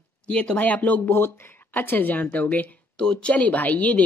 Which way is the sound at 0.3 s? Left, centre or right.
Centre.